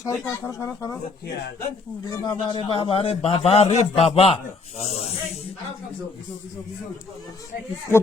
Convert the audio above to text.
রে বাবা রে বাবা রে বাবা রে বাবা।